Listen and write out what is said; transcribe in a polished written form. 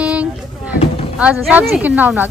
हजुर, सब्जी किन्न आउनु।